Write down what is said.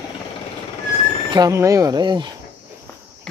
काम नहीं हो रहा है।